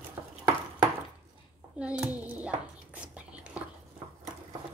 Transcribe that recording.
நல்லா மிக்ஸ் பண்ணிடலாம்.